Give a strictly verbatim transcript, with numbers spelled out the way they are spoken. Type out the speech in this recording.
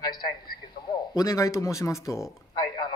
願いしたいんですけれども。お願いと申しますと。はい、あの。